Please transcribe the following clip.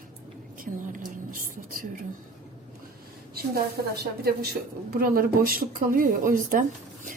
Kenarlarını ıslatıyorum. Şimdi arkadaşlar bir de buraları boşluk kalıyor ya, o yüzden.